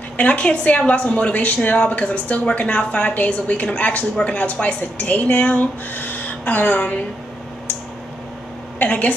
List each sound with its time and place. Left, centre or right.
0.2 s a woman's voice: left
8.7 s a woman's voice: left